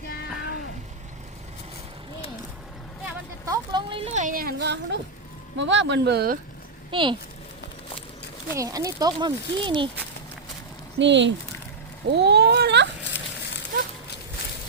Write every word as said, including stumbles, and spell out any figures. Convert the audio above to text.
เจ้า นี่ เนี่ยมันจะตกลงเรื่อยๆเนี่ยหันก็ดู มาว่าเบินเบอนี่ นี่ อันนี้ตกมาเมื่อกี้นี่ นี่ โอ้ละ